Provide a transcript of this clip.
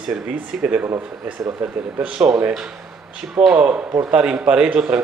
Servizi che devono essere offerti alle persone. Ci può portare in pareggio.